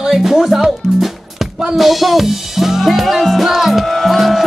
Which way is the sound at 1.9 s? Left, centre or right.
Centre.